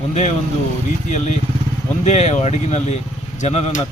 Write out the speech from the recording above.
ಒಂದೇ ಒಂದು ರೀತಿಯಲ್ಲಿ, ಒಂದೇ ಹಡಗಿನಲ್ಲಿ ಜನರನ್ನು.